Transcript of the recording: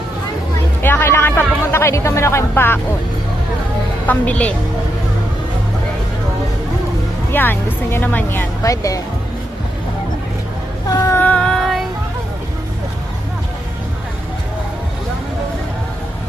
Kaya kailangan pag pumunta kayo dito, meron kayong baon. Pambili. Yan, gusto niyo naman yan. Pwede. Hi!